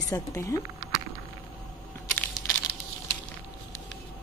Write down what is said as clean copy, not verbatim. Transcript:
सकते हैं।